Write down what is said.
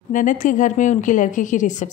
ननद के घर में उनकी लड़की की रिसेप्शन।